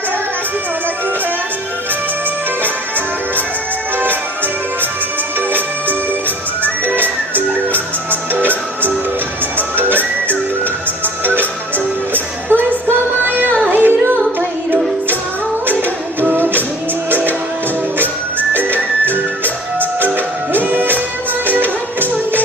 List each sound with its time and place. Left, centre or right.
7.0 s music: right
12.1 s music: right
16.2 s music: right
18.5 s music: right